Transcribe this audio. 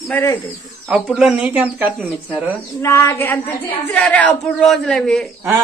మరి అప్పుడులో నీకెంత కట్నం ఇచ్చినారు? నాకు ఎంత ఇచ్చినారు అప్పుడు రోజులు అవి.